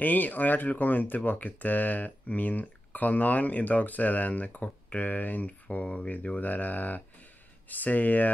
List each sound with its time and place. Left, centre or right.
0.0 s speech: left